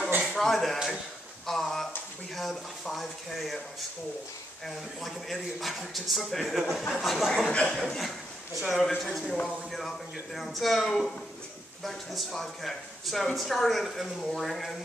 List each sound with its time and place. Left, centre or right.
0.2 s a sound: centre
2.3 s speech: centre
4.6 s speech: centre
7.4 s speech: left
7.8 s a sound: centre
8.5 s speech: centre